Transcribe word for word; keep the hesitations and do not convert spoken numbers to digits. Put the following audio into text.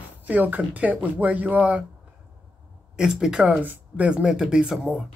Feel content with where you are, it's because there's meant to be some more.